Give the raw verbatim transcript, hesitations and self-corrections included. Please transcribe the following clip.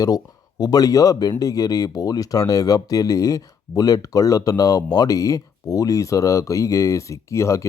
ಹುಬ್ಬಳ್ಳಿಯ ಬೆಂಡಿಗೇರಿ ಪೊಲೀಸ್ ಠಾಣೆ ವ್ಯಾಪ್ತಿಯಲ್ಲಿ ಬುಲೆಟ್ ಕಳ್ಳತನ ಮಾಡಿ ಪೊಲೀಸರ ಕೈಗೆ ಸಿಕ್ಕಿ ಹಾಕಿ.